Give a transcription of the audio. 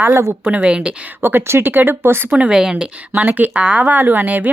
రాళ్ళ ఉప్పును వేయండి. ఒక చిటికెడు పసుపును వేయండి. మనకి ఆవాలు అనేవి.